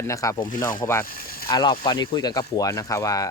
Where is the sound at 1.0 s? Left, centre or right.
Left.